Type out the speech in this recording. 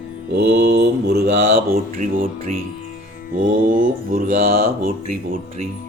ஓம் முருகா போற்றி போற்றி. ஓம் முருகா போற்றி போற்றி.